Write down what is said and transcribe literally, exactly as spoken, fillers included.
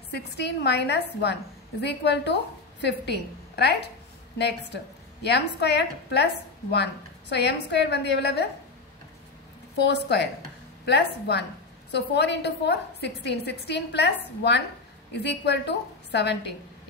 Sixteen minus one is equal to fifteen, right? Next, m square plus one. So m square வந்து எவ்வளவு? Four square plus one. So four into four, sixteen. sixteen plus one is equal to seventeen.